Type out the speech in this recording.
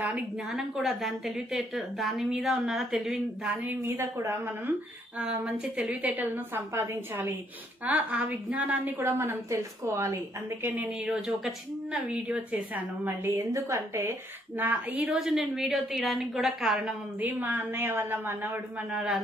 దాని జ్ఞానం కూడా, దాని తెలివితేట, దాని మీద ఉన్న తెలివి, దాని మీద కూడా మనం మంచి తెలివితేటలను సంపాదించాలి. ఆ విజ్ఞానాన్ని కూడా మనం తెలుసుకోవాలి. అందుకే నేను ఈరోజు ఒక చిన్న వీడియో చేశాను మళ్ళీ. ఎందుకంటే ఈరోజు నేను వీడియో తీయడానికి కూడా కారణం ఉంది. మా అన్నయ్య వాళ్ళ మనవడు మనవరాలు.